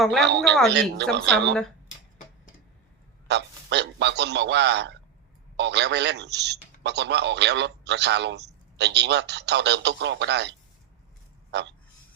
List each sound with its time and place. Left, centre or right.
0.0 s speech: centre
0.3 s speech: right
3.2 s speech: right